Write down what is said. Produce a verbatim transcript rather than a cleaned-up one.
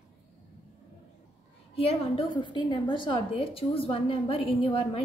Here one to fifteen numbers are there. Choose one number in your mind.